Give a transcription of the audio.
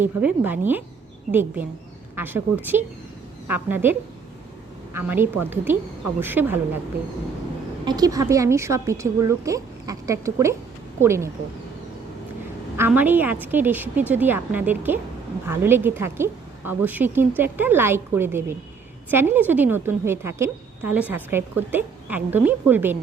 এইভাবে বানিয়ে দেখবেন। আশা করছি আপনাদের আমার এই পদ্ধতি অবশ্যই ভালো লাগবে। একইভাবে আমি সব পিঠেগুলোকে একটা একটা করে করে নেব। আমার এই আজকের রেসিপি যদি আপনাদেরকে ভালো লেগে থাকে, অবশ্যই কিন্তু একটা লাইক করে দেবেন। চ্যানেলে যদি নতুন হয়ে থাকেন, তাহলে সাবস্ক্রাইব করতে একদমই ভুলবেন।